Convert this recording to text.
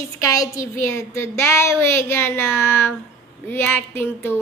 Sky TV, and today we're gonna reacting to.